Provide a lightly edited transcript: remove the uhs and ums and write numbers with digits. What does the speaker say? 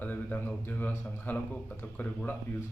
అదేవిధంగా ఉద్యోగ సంఘాలకు ప్రతి ఒక్కరికి కూడా యూజ్.